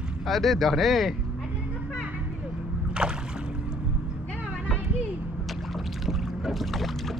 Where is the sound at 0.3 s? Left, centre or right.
Centre.